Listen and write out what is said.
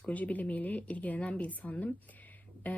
Psikoloji bilimiyle ilgilenen bir insandım.